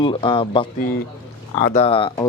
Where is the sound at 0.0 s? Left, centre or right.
Left.